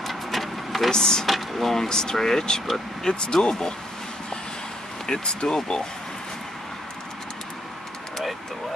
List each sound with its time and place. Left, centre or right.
0.0 s a sound: centre
0.9 s speech: centre
1.2 s speech: centre
5.0 s speech: centre